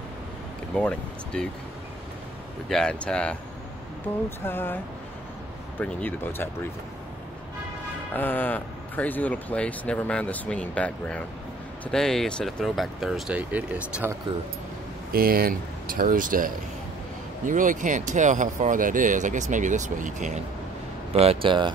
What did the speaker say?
Good morning, it's Duke, your guy in tie, bow tie, bringing you the Bowtie Briefing. Crazy little place, never mind the swinging background. Today, instead of Throwback Thursday, it is Tucker in Tursday. You really can't tell how far that is. I guess maybe this way you can. But